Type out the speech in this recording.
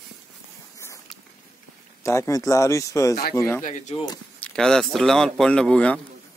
Dokumentlari 100% bo'lgan. Dokumentlarga javob. Kadastrlar polni bo'lgan.